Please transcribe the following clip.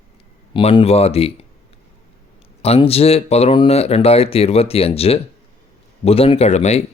மன்வாதி. 5/11/2025 புதன்கிழமை.